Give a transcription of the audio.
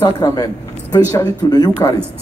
Sacrament, especially to the Eucharist.